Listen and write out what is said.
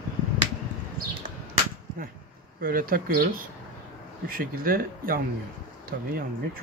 Böyle takıyoruz. Bu şekilde yanmıyor. Tabii yanmıyor.